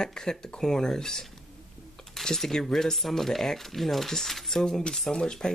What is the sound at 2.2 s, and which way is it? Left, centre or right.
Speech, centre.